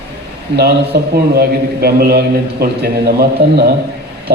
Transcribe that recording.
ನಾನು ಸಂಪೂರ್ಣವಾಗಿ ಇದಕ್ಕೆ ಬೆಂಬಲವಾಗಿ ನಿಂತ್ಕೊಳ್ತೇನೆ. ನಮ್ಮ ಮಾತನ್ನು.